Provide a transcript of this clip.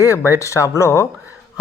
బయట షాప్లో.